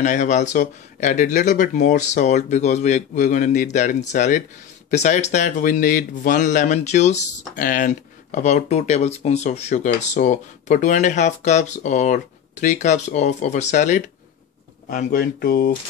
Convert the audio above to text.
And I have also added a little bit more salt because we're going to need that in salad. Besides that, we need 1 lemon juice and about 2 tablespoons of sugar. So for 2.5 cups or 3 cups of our salad, I'm going to